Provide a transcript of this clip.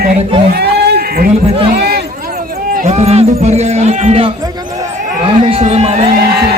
కార్యక్రమం మొదలుపెట్టాం. గత 2 పర్యాయాలు కూడా రామేశ్వరం ఆలయం నుంచి.